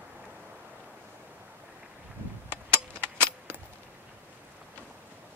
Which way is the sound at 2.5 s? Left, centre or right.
Right.